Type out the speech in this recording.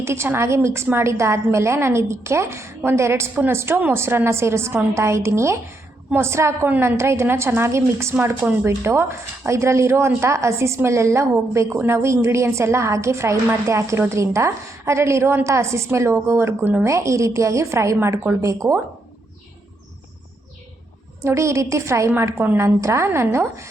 ರೀತಿ ಚೆನ್ನಾಗಿ ಮಿಕ್ಸ್ ಮಾಡಿದ್ದಾದಮೇಲೆ ನಾನು ಇದಕ್ಕೆ 1-2 ಸ್ಪೂನಷ್ಟು ಮೊಸರನ್ನು ಸೇರಿಸ್ಕೊಳ್ತಾ ಇದ್ದೀನಿ. ಮೊಸರು ಹಾಕೊಂಡ ನಂತರ ಇದನ್ನು ಚೆನ್ನಾಗಿ ಮಿಕ್ಸ್ ಮಾಡ್ಕೊಂಡ್ಬಿಟ್ಟು ಇದರಲ್ಲಿರೋ ಅಂಥ ಹಸಿ ಸ್ಮೆಲ್ಲೆಲ್ಲ ಹೋಗಬೇಕು. ನಾವು ಇಂಗ್ರೀಡಿಯೆಂಟ್ಸ್ ಎಲ್ಲ ಹಾಗೆ ಫ್ರೈ ಮಾಡದೆ ಹಾಕಿರೋದ್ರಿಂದ ಅದರಲ್ಲಿರುವಂಥ ಹಸಿ ಸ್ಮೆಲ್ ಹೋಗೋವರೆಗೂ ಈ ರೀತಿಯಾಗಿ ಫ್ರೈ ಮಾಡ್ಕೊಳ್ಬೇಕು. ನೋಡಿ, ಈ ರೀತಿ ಫ್ರೈ ಮಾಡ್ಕೊಂಡ ನಂತರ ನಾನು